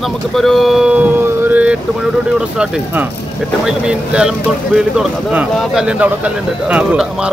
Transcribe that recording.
നമുക്കിപ്പോ ഒരു 8 മണിയോടുകൂടി ഇവിടെ സ്റ്റാർട്ട് ചെയ്യും. 8 മണിക്ക് മീൻ ലേലം വേലി തുടങ്ങും. അത് ആ കല്ലുണ്ട്, അവിടെ കല്ലുണ്ട്.